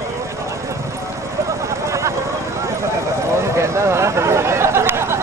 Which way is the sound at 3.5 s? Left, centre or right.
Right.